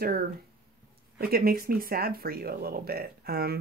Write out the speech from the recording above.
Like, it makes me sad for you a little bit.